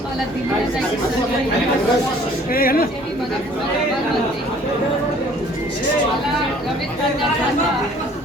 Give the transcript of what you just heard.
मला दिलेल्या जायची संधी मी मनपूर्वक आभार मानते. मला रमेश तात्याचा.